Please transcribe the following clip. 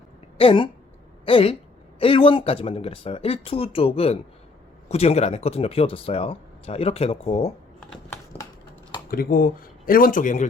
N, L, L1까지만 연결했어요. L2 쪽은 굳이 연결 안 했거든요. 비워뒀어요. 자, 이렇게 해놓고 그리고 L1 쪽에 연결.